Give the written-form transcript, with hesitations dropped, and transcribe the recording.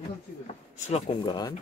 수납 공간.